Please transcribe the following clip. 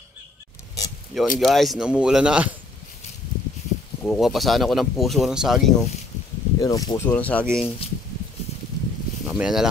Yon guys, namuulan na. Kukuha pa sana ako ng puso ng saging oh. Yun oh, puso ng saging. Mamaya na lang.